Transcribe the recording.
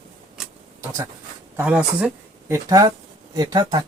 আচ্ছা, তাহলে আছে যে এটা এটা।